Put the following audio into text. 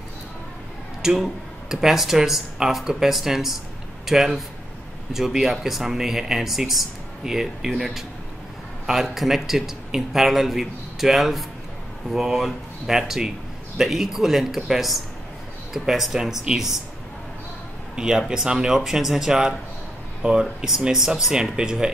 Two capacitors of capacitance 12 जो भी आपके सामने है एंड 6 ये unit are connected in parallel with 12 volt battery. The equivalent capacitance is, ये आपके सामने ऑप्शंस हैं चार और इसमें सबसे एंड पे जो है।